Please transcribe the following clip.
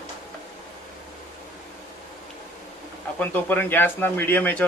आपण तोपर्यंत गॅस ना मीडियम याच्यावर.